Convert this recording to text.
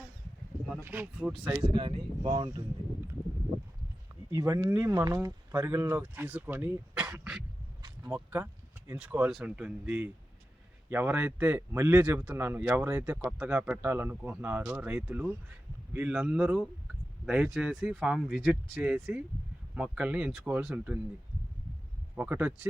మనకు fruit size కానీ బాగుంటుంది. ఇవన్నీ మనం పరిగణలోకి తీసుకొని మొక్క ఎంచుకోవాల్సి ఉంటుంది. ఎవరైతే, మళ్ళీ చెబుతున్నాను, ఎవరైతే కొత్తగా పెట్టాలనుకుంటున్నారో రైతులు, వీళ్ళందరూ దయచేసి ఫామ్ విజిట్ చేసి మొక్కల్ని ఎంచుకోవాల్సి ఉంటుంది. ఒకటొచ్చి.